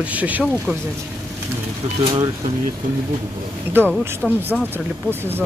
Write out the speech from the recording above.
Хочешь еще лука взять? Ну, если ты говоришь, что не есть, то не буду брать. Да, лучше там завтра или послезавтра.